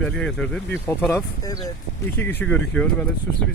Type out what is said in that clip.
Belge getirdim. Bir fotoğraf. Evet. İki kişi gözüküyor. Böyle süslü bir